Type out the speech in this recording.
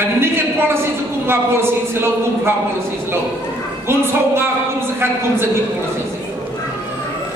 Kan nih kan policy cu kum 5 policy si lo, kum 10 policy si lo, kum 50, kum 100, kum 200 policy si.